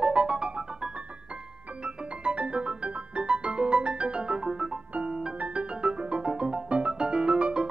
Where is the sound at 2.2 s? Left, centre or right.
Right.